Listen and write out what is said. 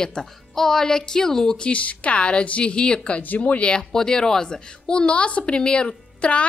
Olha que looks cara de rica, de mulher poderosa. O nosso primeiro traz